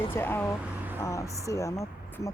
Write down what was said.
จะเอาเสื่อมา